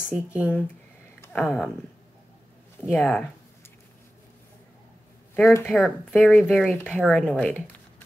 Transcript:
Seeking. Yeah. Very, very, very paranoid.